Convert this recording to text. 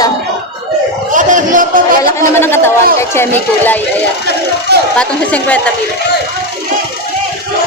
Lalaki naman ang katawan kay Chemi Kulay. Ayan. Patong sa 50 mil.